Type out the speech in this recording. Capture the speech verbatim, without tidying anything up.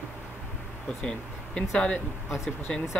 हुसैन। इन सारे आसिफ हुसैन, इन।